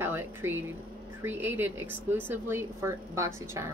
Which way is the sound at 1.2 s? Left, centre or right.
Centre.